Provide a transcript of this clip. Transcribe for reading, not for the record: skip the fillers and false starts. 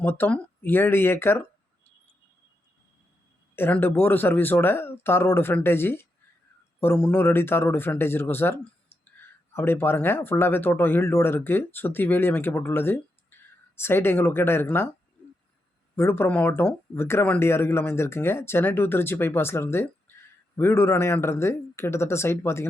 மொத்தம் 7 acre, 2 bore சர்வீஸோட தார் road frontage, ஒரு 300 அடி தார் ரோடு ஃப்ரண்டேஜ் இருக்கும் சார். அப்படியே பாருங்கள், ஃபுல்லாகவே தோட்டம் ஹீல்டோடு இருக்குது. சுற்றி வேலி அமைக்கப்பட்டுள்ளது. சைட் எங்கே லொக்கேட் ஆகிருக்குன்னா விழுப்புரம் மாவட்டம் விக்கிரவாண்டி அருகில் அமைந்திருக்குங்க. சென்னை டு திருச்சி பைபாஸ்லேருந்து வீடூர் அணையாண்டிருந்து கிட்டத்தட்ட சைட் பார்த்திங்கன்னா.